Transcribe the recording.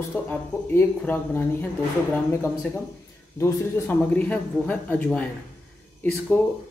दोस्तों आपको एक खुराक बनानी है 200 ग्राम में कम से कम। दूसरी जो सामग्री है वो है अजवाइन। इसको